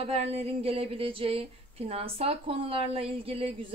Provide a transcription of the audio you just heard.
Haberlerin gelebileceği, finansal konularla ilgili güzel.